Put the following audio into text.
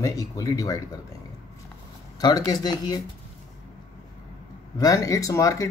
में equally divide कर देंगे। थर्ड केस देखिए, when its market